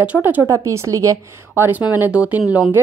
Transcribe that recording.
छोटा छोटा पीस लिया और इसमें मैंने 2-3 लौंगे।